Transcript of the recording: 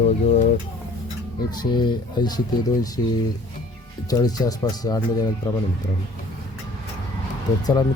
जवळजवळ 180 ते 240च्या आसपास अंडे देण्याचं प्रमाण आहे मित्रांनो. तर चला.